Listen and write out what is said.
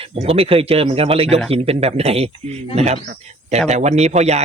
ผมก็ไม่เคยเจอเหมือนกันว่าเลขยกหินเป็นแบบไหนนะครับ แต่วันนี้พ่อยา